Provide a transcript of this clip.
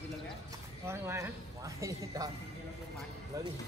Ngoài ngoài hả? Ngoài trời. Lên đi.